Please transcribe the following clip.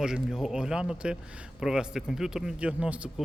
Можемо його оглянути, провести комп'ютерну діагностику.